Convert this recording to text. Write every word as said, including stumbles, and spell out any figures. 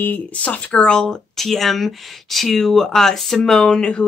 Soft girl T M to uh, Simone, who